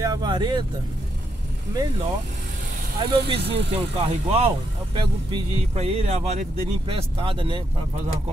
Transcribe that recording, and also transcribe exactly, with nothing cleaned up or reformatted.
A vareta menor. Aí meu vizinho tem um carro igual, eu pego, pedi pra ele a vareta dele emprestada, né? Pra fazer uma